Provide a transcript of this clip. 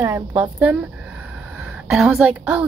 And I love them. And I was like, oh,